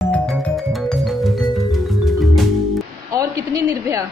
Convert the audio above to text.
और कितनी निर्भया।